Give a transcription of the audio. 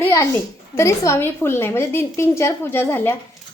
आले तरी स्वामी फुल नाही, म्हणजे 3-4 पूजा झाल्या.